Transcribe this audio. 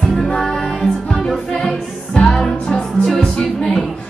See the lies upon your face. I don't trust the choice you've made.